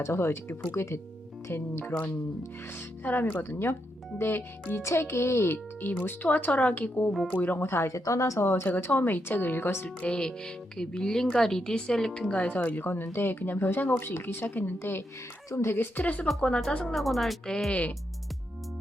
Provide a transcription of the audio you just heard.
맞아서 이렇게 보게 된 그런 사람이거든요. 근데 이 책이 이 뭐 스토아 철학이고 뭐고 이런 거 다 이제 떠나서 제가 처음에 이 책을 읽었을 때 그 밀린가 리디 셀렉트인가에서 읽었는데 그냥 별 생각 없이 읽기 시작했는데 좀 되게 스트레스 받거나 짜증나거나 할 때.